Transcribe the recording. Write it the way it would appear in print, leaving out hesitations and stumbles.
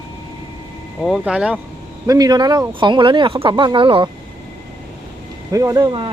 โอ้ตายแล้ว ไม่มีโดนัทแล้วของหมดแล้วเนี่ยเขากลับบ้านกันแล้วเหรอ เฮ้ยออเดอร์มา